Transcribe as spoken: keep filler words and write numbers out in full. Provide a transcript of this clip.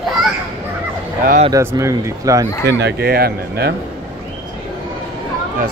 Ja, das mögen die kleinen Kinder gerne, ne? Das